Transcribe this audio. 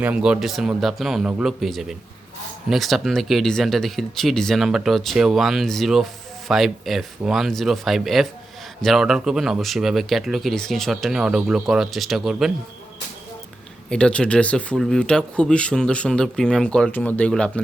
গর্জিয়াসের মধ্যে আপনারা অন্যগুলো পেয়ে যাবেন। নেক্সট আপনাদেরকে এই ডিজাইনটা দেখিয়ে দিচ্ছি। ডিজাইন নাম্বারটা হচ্ছে 105F, 105F। যারা অর্ডার করবেন অবশ্যই ভাবে ক্যাটালগের স্ক্রিনশটটা নিয়ে অর্ডারগুলো করার চেষ্টা করবেন। এটা হচ্ছে ড্রেসের ফুল ভিউটা, খুবই সুন্দর সুন্দর প্রিমিয়াম কোয়ালিটির মধ্যে এগুলো আপনারা।